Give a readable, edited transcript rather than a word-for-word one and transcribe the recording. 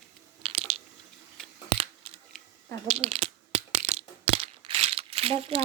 Bak.